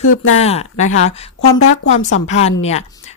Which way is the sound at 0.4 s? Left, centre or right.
Left.